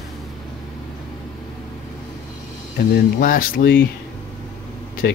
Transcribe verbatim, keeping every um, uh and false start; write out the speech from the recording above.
And then lastly, take